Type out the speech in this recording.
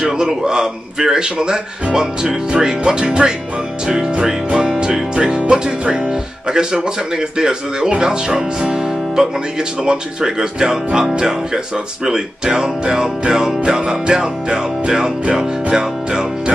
Do a little variation on that. 1, 2, 3, 1, 2, 3, 1, 2, 3, 1, 2, 3, 1, 2, 3. Okay, so what's happening is there, so they're all downstrums, but when you get to the 1, 2, 3, it goes down, up, down. Okay, so it's really down, down, down, down, up, down, down, down, down, down, down, down.